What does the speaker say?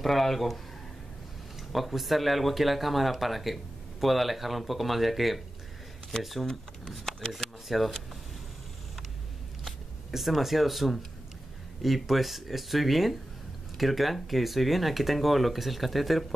Comprar algo o ajustarle algo aquí a la cámara para que pueda alejarla un poco más, ya que el zoom es demasiado zoom. Y pues estoy bien, quiero que vean que estoy bien. Aquí tengo lo que es el catéter.